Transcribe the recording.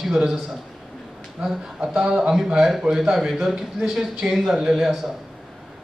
गरज आसा. आतां आमी भायर पळयता, वेदर कितलेशे चेंज जाल्लेले आसा.